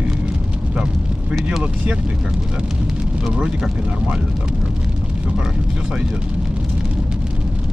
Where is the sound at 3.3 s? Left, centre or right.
Centre.